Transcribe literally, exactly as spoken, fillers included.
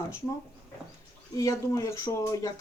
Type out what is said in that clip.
Смачно. І я думаю, якщо я